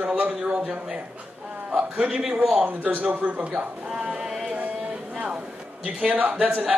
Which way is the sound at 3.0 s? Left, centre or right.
Right.